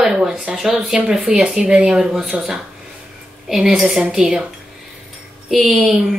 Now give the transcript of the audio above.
Vergüenza. Yo siempre fui así media vergonzosa en ese sentido. Y